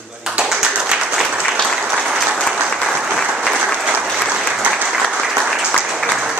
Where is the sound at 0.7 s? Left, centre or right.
Centre.